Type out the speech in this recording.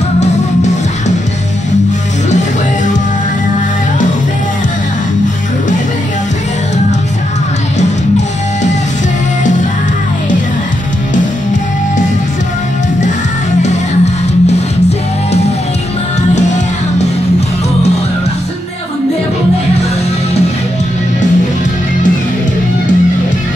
Sleep with one eye open, gripping your pillow tight. Exit light, exit night. Take my hand, oh, we're off to never, never land.